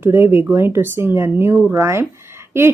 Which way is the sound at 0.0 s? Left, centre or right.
Right.